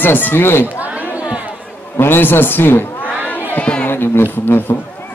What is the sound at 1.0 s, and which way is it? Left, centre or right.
Chatter, right.